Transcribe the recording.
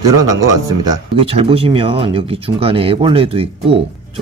늘어난 것 같습니다. 여기 잘 보시면 여기 중간에 애벌레도 있고.